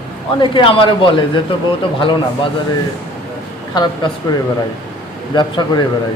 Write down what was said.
অনেকে আমারে বলে যে তোর বউ তো ভালো না, বাজারে খারাপ কাজ করে বেড়ায়, ব্যবসা করে বেড়ায়।